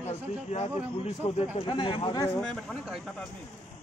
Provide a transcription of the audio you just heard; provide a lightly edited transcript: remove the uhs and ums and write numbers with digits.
गलती किया कि पुलिस को देख कर नहीं, एम्बुलेंस में बैठाने का इतना आदमी।